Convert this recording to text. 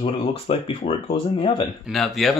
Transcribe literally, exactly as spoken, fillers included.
What it looks like before it goes in the oven. And now the oven.